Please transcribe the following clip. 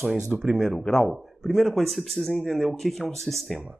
Do primeiro grau, primeira coisa, você precisa entender o que é um sistema.